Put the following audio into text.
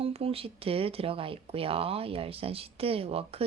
통풍 시트 들어가 있고요. 열선 시트, 워크.